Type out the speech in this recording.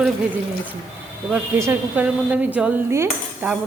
করে ভেজে নিয়েছি। এবার প্রেশার কুকারের মধ্যে আমি জল দিয়ে তার মধ্যে।